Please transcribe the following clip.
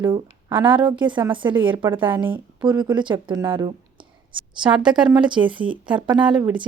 అనారోగ్య సమస్యలు ఏర్పడతాయని పూర్వీకులు చెప్తున్నారు. శ్రాద్ధకర్మలు చేసి తర్పణాలు విడిచి.